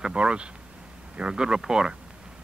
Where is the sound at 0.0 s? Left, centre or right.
Right.